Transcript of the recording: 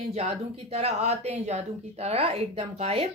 यादों की तरह आते हैं, यादों की तरह एकदम गायब।